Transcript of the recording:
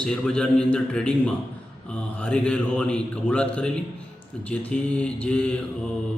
શેરબજારની અંદર ટ્રેડિંગમાં હારી ગયેલ હોવાની કબૂલાત કરેલી, જેથી જે